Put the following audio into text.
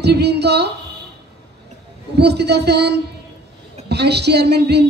নেতৃবৃন্দ উপস্থিত আছেন, ভাইস চেয়ারম্যান বৃন্দ।